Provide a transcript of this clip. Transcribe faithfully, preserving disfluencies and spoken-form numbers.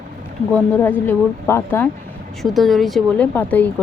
গন্ধরাজ লেবুর পাতা সুতো জড়িয়েছে বলে পাতা ই।